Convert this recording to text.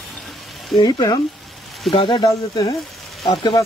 यहीं पे हम गाजर डाल देते हैं। आपके पास।